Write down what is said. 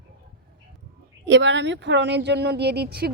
এবার আমি ফোড়নের জন্য দিয়ে দিচ্ছি।